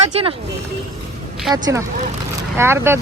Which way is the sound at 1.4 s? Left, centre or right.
Centre.